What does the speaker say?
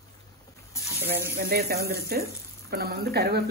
இப்போ வெந்தயம் செவந்துருச்சு. இப்போ நம்ம வந்து கருவேப்பிலை.